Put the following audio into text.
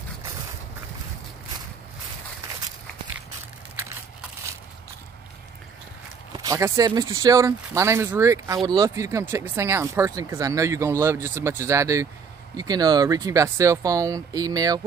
Like I said, Mr. Sheldon, my name is Rick. I would love for you to come check this thing out in person because I know you're going to love it just as much as I do. You can reach me by cell phone, email.